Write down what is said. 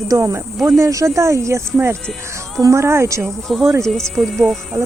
Доме, бо не жадаю я смерті помираючого, говорить Господь Бог, але